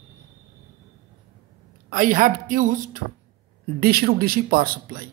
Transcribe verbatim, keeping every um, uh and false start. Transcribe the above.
I have used D C to D C power supply.